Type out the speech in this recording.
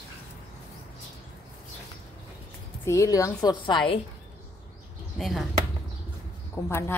สีเหลืองสดใส นี่ค่ะ กุมภัณฑ์ไทย